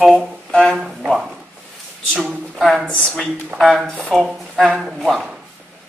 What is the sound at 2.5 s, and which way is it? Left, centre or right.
Speech, centre.